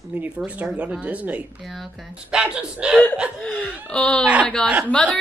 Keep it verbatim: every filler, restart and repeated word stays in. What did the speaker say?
When you first started going to Disney. Yeah, okay. Scratch and sniff! Oh my gosh. Mother.